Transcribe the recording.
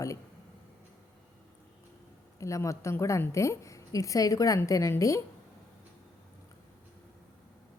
ఇలా మొత్తం కూడా అంతే. ఇటు సైడ్ కూడా అంతేనండి.